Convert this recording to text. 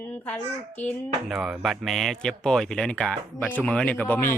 พาลูกกิน โดย บัดแม่เจ็บป่วยไปแล้วนี่กะ บัดซุมื้อนี่ก็บ่มี